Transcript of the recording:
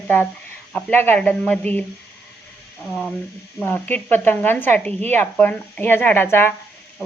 आपल्या गार्डनमधील कीटपतंगांसाठीही आपण ह्या झाडाचा.